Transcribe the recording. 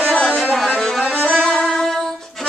(no speech)